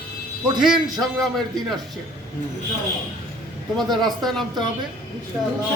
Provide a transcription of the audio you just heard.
কঠিন সংগ্রামের দিন আসছে, তোমাদের রাস্তায় নামতে হবে।